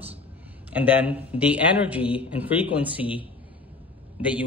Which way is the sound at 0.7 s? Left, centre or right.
Centre.